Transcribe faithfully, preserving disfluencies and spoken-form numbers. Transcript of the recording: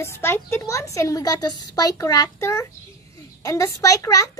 Spike did once, and we got the Spike Raptor. And the Spike Raptor.